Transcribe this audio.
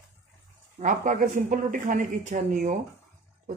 आपका अगर सिंपल रोटी खाने की इच्छा नहीं हो तो।